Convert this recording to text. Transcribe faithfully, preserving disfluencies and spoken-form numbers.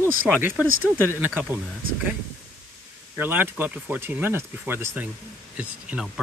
Little sluggish, but it still did it in a couple minutes, okay? You're allowed to go up to fourteen minutes before this thing is, you know,